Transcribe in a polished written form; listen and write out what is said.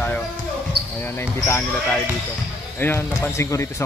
Tayo. Ayan, naimbitahan nila tayo dito. Ayan, napansin ko rito sa